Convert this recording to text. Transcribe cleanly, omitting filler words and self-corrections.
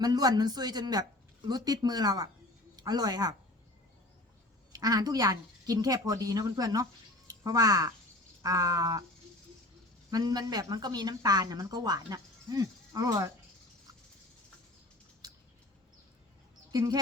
มันร่วนมันซุยจนแบบรุดติดมือเราอะ อร่อยค่ะ อาหารทุกอย่างกินแค่พอดีเนาะเพื่อนๆเนาะเพราะว่า มันแบบมันก็มีน้ำตาลนะมันก็หวานอ่ะ อร่อย กินแค่